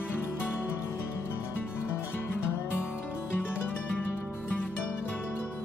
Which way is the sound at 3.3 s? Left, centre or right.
Left.